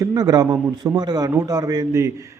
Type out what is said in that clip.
చిన్న గ్రామము, సుమారుగా 168.